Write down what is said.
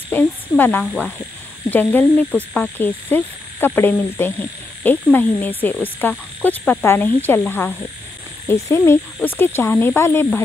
Suspense बना हुआ है। जंगल में पुष्पा के सिर्फ कपड़े मिलते हैं। एक महीने से उसका कुछ पता नहीं चल रहा है। ऐसे में उसके चाहने वाले।